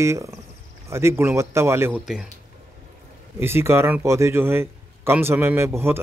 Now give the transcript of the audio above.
अधिक गुणवत्ता वाले होते हैं। इसी कारण पौधे जो है कम समय में बहुत।